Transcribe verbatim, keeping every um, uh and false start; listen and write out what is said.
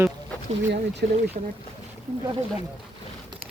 তুমি আমি ছেলে বসে না।